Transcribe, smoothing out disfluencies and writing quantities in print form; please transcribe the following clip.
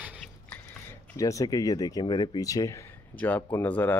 जैसे कि ये देखिए मेरे पीछे जो आपको नज़र आ